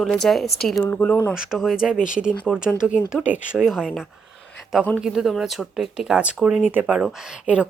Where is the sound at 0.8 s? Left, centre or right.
Left.